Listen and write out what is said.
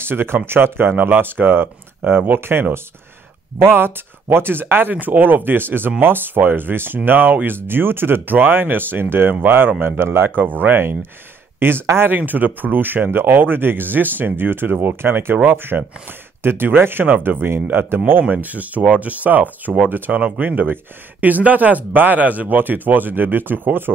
To the Kamchatka and Alaska volcanoes. But what is adding to all of this is the moss fires, which now is due to the dryness in the environment and lack of rain, is adding to the pollution that already existing due to the volcanic eruption. The direction of the wind at the moment is toward the south, toward the town of Grindavik. It's not as bad as what it was in the Litlu.